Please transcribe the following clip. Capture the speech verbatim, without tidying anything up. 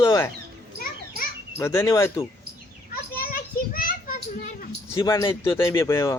હવે બધા નહીં હોય તું સીમા નહીં તો તઈ બે ભાઈ.